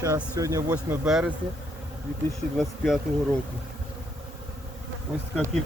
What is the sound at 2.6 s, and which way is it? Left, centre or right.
Speech, centre.